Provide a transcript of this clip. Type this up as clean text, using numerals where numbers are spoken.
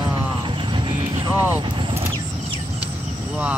কি সব।